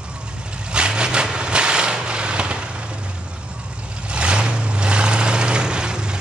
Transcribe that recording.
(no speech)